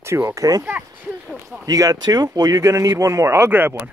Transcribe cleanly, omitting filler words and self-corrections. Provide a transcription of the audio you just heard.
Two, okay? I got two so far. You got two? Well, you're going to need one more. I'll grab one.